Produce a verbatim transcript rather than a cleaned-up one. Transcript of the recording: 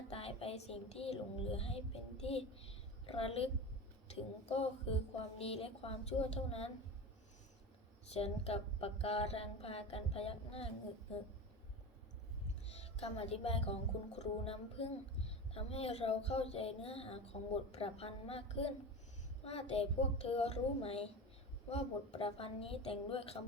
ตายไปสิ่งที่หลงเหลือให้เป็นที่ระลึกถึงก็คือความดีและความชั่วเท่านั้น ฉันกับปะการังพากันพยักหน้าหงึก ๆ คำอธิบายของคุณครูน้ำผึ้งทำให้เราเข้าใจเนื้อหาของบทประพันธ์มากขึ้น ว่าแต่พวกเธอรู้ไหม ว่าบทประพันธ์นี้แต่งด้วยคำ